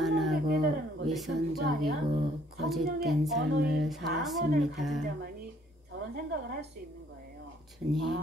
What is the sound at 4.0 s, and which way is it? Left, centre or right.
Speech, right.